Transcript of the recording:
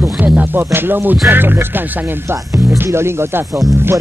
Tu jeta, popper, los muchachos descansan en paz. Estilo lingotazo.